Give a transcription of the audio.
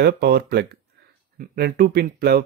Power plug, 2 pin.